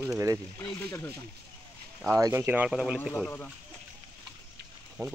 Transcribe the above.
বুঝতে পেরেছি। আর একজন নেওয়ার কথা বলেছে কই? ফোন।